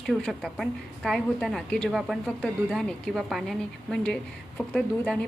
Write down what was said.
ठेवू शकता. पण काय होतं ना की जेव्हा आपण फक्त दुधाने किंवा पाण्याने, म्हणजे फक्त दूध आणि